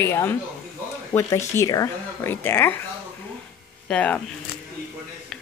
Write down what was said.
With the heater right there. The